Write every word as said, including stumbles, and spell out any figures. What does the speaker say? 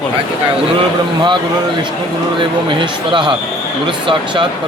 गुरुर्ब्रह्मा गुरुर्विष्णू गुरुर्देव महेश्वरः गुरुः साक्षात.